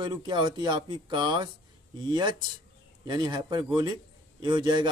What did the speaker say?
Value क्या होती है आपकी कॉस एच यानी हाइपरबोलिक, ये हो जाएगा।